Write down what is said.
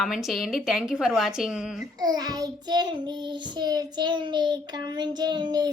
Comment చేయండి. Thank you for watching. Like చేయండి, share చేయండి, కామెంట్ చేయండి.